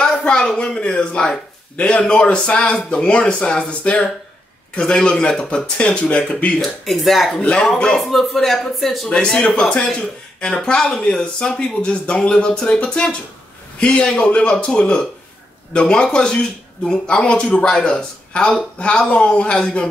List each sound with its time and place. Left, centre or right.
0.0 s a sound: centre
0.6 s speech: centre
6.8 s a man's voice: centre
7.4 s speech: centre
8.0 s a man's voice: centre
9.1 s speech: centre
11.0 s speech: left